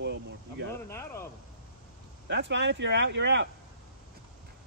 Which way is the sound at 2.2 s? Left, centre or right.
Right.